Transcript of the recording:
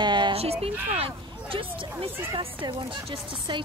She's been fine. Just Mrs. Bastow wanted just to say